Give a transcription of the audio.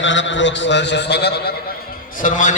मनपूर्वक सहर्ष स्वागत. सन्मान्य.